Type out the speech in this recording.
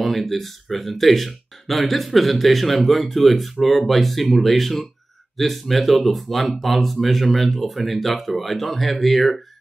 On in this presentation. Now, in this presentation, I'm going to explore by simulation this method of one pulse measurement of an inductor. I don't have here